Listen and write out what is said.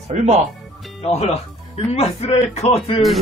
설마. 나와라. 흑마스레 커튼.